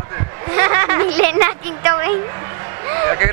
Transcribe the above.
Milena Quinto.